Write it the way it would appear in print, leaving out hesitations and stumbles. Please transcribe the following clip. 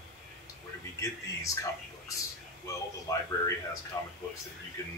Where do we get these comic books? Well, the library has comic books that you can